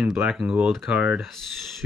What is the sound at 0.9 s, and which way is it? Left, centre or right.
Speech, right.